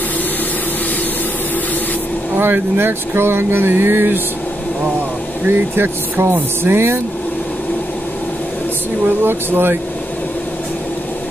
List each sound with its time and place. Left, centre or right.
2.3 s speech: right
5.5 s speech: right
9.0 s speech: right